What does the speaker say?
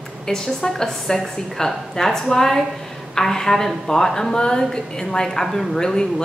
It's just like a sexy cup. That's why I haven't bought a mug, and like I've been really